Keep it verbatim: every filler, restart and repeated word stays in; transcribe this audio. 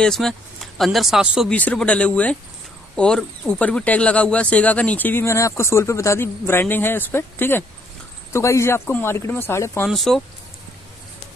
इसमें अंदर सात सौ बीस रुपये डले हुए हैं और ऊपर भी टैग लगा हुआ है सेगा का, नीचे भी मैंने आपको सोल पे बता दी ब्रांडिंग है इस पर, ठीक है। तो गाइस ये आपको मार्केट में साढ़े पाँच सौ।